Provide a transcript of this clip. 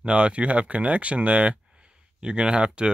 Now, if you have connection there, you're going to have to